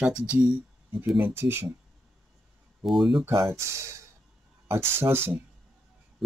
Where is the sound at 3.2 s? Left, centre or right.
Right.